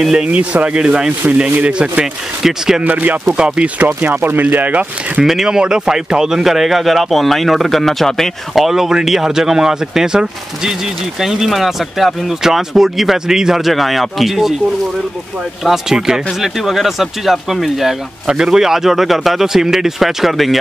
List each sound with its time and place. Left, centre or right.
0.0 s speech: centre
0.3 s rub: right
2.4 s speech: centre
2.8 s speech: right
3.3 s rub: centre
4.0 s speech: right
5.2 s speech: centre
15.6 s speech: centre